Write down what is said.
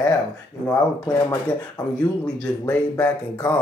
Have. You know, I was playing my game. I'm usually just laid back and calm.